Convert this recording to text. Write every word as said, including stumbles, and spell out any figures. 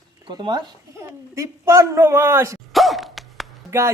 কত মাস? তিপ্পান্ন মাস। গাইস।